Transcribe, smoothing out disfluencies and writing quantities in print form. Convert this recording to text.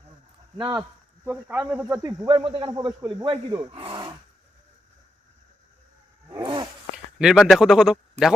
না, তোকে কারা মেরে ফেলতে, তুই বুবাইয়ের মধ্যে কেন প্রবেশ করলি? বুবাই কি দোষ? নির্বাণ, দেখো দেখো দেখো দেখো।